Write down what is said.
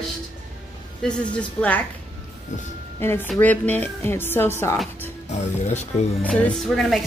This is just black, and it's rib knit, and it's so soft. Oh yeah, that's cool, man. So this, we're gonna make